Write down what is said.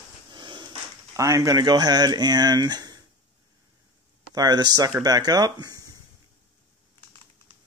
I'm going to go ahead and fire this sucker back up.